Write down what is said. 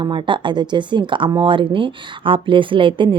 అన్నమాట. అది వచ్చేసి ఇంకా అమ్మవారిని ఆ ప్లేస్లో అయితే.